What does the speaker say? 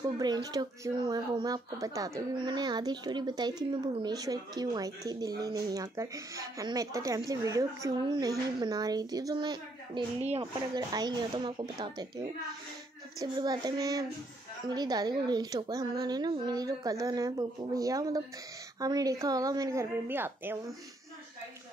को brain stroke क्यों हुआ है वो मैं आपको बताती हूँ। मैंने आधी स्टोरी बताई थी मैं भुवनेश्वर क्यों आई थी दिल्ली नहीं आकर, एंड मैं इतने टाइम से वीडियो क्यों नहीं बना रही थी। तो मैं दिल्ली यहाँ पर अगर आई हूँ तो मैं आपको बता देती हूँ। सबसे बड़ी बात है, मैं मेरी दादी को ब्रेन स्ट्रोक हुआ है। हमारे ना मेरी जो कज़न है पप्पू भैया, मतलब आपने देखा होगा मेरे घर पे भी आते हैं वो।